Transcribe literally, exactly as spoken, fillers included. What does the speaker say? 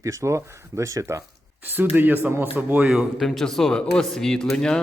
Пішло до щита. Всюди є, само собою, тимчасове освітлення.